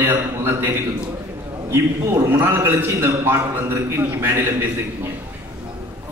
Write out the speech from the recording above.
இருக்கும்போதெல்லாம் தேடிட்டு இருந்தோம். இப்போ ரொம்ப நாள் கழிச்சு இந்த பாட்டு வந்திருக்கு, இன்னைக்கு மேடையில பேசிருக்கீங்க.